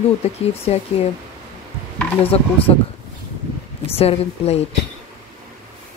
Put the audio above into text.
Такие всякие для закусок. Serving plate.